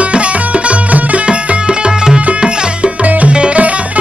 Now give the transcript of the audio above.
(no speech)